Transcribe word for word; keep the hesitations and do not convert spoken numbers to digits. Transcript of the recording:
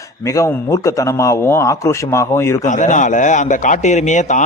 மிகவும் மூர்க்கத்தனமாகவும் ஆக்ரோஷமாகவும் இருக்கும். அதனால அந்த காட்டு எருமையை தான்.